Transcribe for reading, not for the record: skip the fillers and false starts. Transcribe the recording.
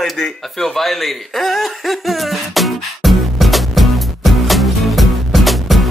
I feel violated.